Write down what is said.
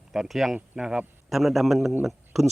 ตอนเที่ยงนะครับ ทำนาดำมันทุน